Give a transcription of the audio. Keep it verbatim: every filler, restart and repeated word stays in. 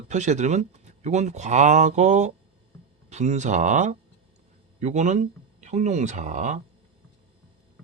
표시해드리면 요건 과거 분사, 요거는 형용사.